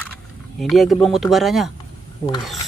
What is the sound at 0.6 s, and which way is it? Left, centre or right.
Speech, centre.